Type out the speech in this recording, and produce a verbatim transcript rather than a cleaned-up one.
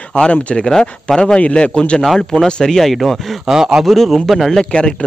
ஆரம்பிச்சிருக்கிறான். பரவாயில்லை, கொஞ்ச நாள் போனால் சரியாயிடும், அவரும் ரொம்ப நல்ல கேரக்டர்.